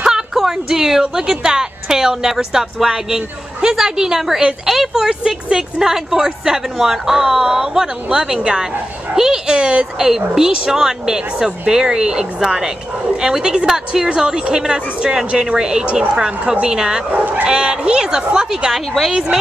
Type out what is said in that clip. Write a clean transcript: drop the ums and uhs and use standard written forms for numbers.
Popcorn Dew. Look at that tail, never stops wagging. His ID number is A4669471. Aw, what a loving guy. He is a Bichon mix, so very exotic. And we think he's about 2 years old. He came in as a stray on January 18th from Covina. And he is a fluffy guy. He weighs